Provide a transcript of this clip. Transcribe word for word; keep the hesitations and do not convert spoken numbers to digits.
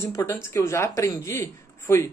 Importantes que eu já aprendi foi.